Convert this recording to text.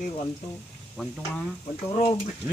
One, two. One, two nga. One, two, rog.